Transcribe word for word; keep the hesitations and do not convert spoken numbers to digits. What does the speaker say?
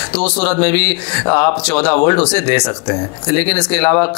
तो उस सूरत में भी आप चौदह वोल्ट उसे दे सकते हैं। लेकिन इसके अलावा।